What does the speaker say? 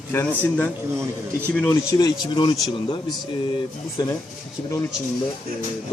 Kendisinden 2012 ve 2013 yılında biz bu sene 2013 yılında.